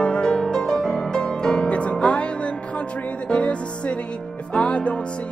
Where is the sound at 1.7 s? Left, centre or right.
Left.